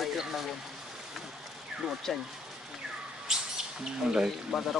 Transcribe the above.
ទៀតនៅលក់ចេញ បើ។